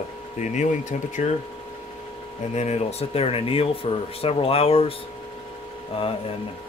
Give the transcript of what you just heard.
The annealing temperature, and then it'll sit there and anneal for several hours, and